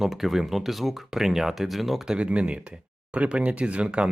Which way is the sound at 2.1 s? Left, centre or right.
Right.